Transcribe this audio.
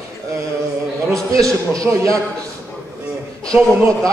Розпишемо, що, як, що воно дасть.